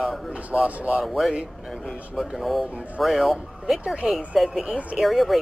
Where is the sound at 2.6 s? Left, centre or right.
Right.